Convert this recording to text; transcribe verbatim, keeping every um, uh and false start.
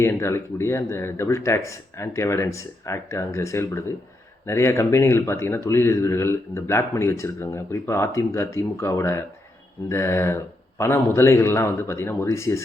என்று அழைக்கக்கூடிய அந்த double tax anti avoidance act அங்கே செயல்படுது. நிறைய கம்பெனிகள் பார்த்திங்கன்னா தொழிலதிபர்கள் இந்த பிளாக் மணி வச்சுருக்கிறவங்க, குறிப்பாக அதிமுக திமுகவோட இந்த பண முதலைகள்லாம் வந்து பார்த்திங்கன்னா மொரீசியஸ்.